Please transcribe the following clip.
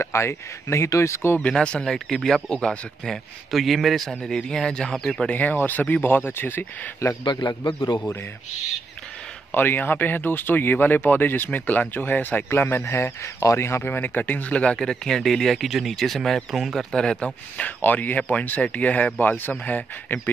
आए, नहीं तो इसको बिना सनलाइट के भी आप उगा सकते हैं। तो ये मेरे सनरेरिया हैं जहाँ पे पड़े हैं और सभी बहुत अच्छे से लगभग लगभग ग्रो हो रहे हैं। और यहाँ पे हैं दोस्तों ये वाले पौधे जिसमें कलांचो है, साइक्लामेन है, और यहाँ पे मैंने कटिंग्स लगा के रखी हैं डेलिया की जो नीचे से मैं प्रून करता रहता हूँ। और ये है पॉइंटसेटिया है, बालसम है,